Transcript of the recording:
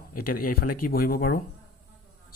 এতিয়া এইফালে কি বহিব পাৰোঁ?